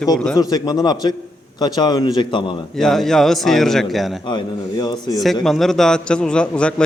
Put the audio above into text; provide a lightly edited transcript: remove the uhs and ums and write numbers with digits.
Kompresör sekmanında ne yapacak? Kaçağı önleyecek tamamen. Yağı sıyıracak yani. Aynen öyle. Yağı sıyıracak. Sekmanları dağıtacağız, uzaklaştıracağız.